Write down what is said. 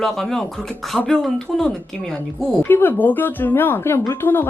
올라가면 그렇게 가벼운 토너 느낌이 아니고 피부에 먹여주면 그냥 물 토너가